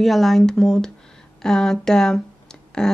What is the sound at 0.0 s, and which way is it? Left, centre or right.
Speech, centre.